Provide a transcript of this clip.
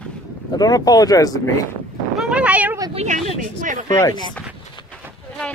Now don't apologize to me. มึงไม่ไทยรู้ไปกูยังเลย Christ.